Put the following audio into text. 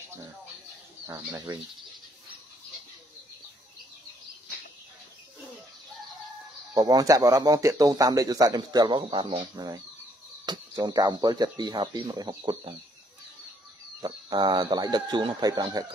ណា អាម្នេះវិញបងចាប់អារម្មណ៍បងតាកតងតាមលេខទូរស័ព្ទខ្ញុំផ្ទាល់មកក៏បានបងហ្នឹងហើយ 097 7252 160គុតបងតម្លៃដឹកជូន25ខែ។